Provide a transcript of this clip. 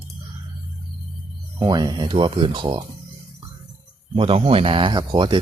โรยให้ทั่วพื้นคอก บ่ต้องโรยหนาครับ ขอแต่